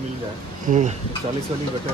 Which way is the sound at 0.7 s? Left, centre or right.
Right.